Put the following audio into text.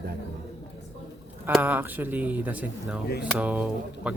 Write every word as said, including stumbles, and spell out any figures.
Dati. Ah, actually, he doesn't know. So, pag